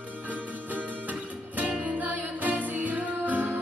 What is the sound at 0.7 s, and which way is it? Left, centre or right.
Music, right.